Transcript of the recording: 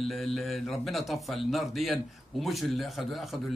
ربنا طفى النار دي ومشوا اللي أخذوا.